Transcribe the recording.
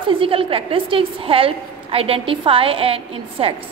Physical characteristics help identify an insects?